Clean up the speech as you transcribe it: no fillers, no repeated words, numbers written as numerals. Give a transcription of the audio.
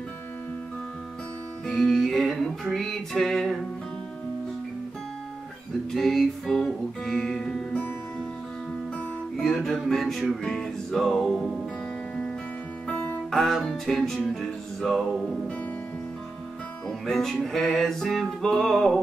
The end pretends, the day forgives, your dementia resolved, I'm tension dissolved, no mention has evolved.